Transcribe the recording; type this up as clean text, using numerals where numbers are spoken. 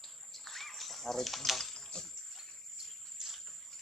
Tarik.